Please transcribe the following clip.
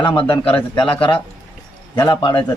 मतदान करायचं त्याला करा, ज्याला पाडायचं.